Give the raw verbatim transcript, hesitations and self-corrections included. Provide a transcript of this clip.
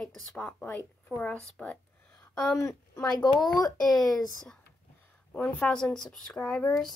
Take the spotlight for us, but um, my goal is one thousand subscribers.